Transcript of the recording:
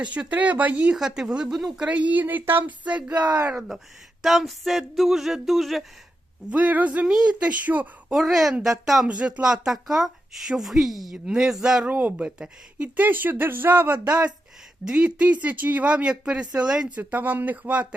Що треба їхати в глибину країни, і там все гарно, там все дуже-дуже. Ви розумієте, що оренда там житла така, що ви її не заробите. І те, що держава дасть 2000 і вам як переселенцю, та вам не хватить.